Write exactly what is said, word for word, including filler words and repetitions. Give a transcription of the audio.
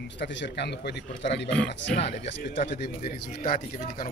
State cercando poi di portare a livello nazionale, vi aspettate dei, dei risultati che vi dicano